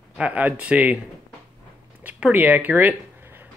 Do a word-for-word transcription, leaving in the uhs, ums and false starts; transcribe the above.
I, I'd say it's pretty accurate.